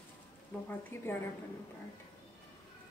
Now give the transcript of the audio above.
बहुत ही प्यारा पन्नू पार्ट।